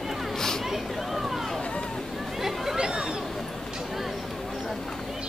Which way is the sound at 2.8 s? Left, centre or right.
Right.